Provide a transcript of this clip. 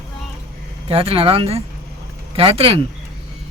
Catherine ఎలా ఉంది? Catherine.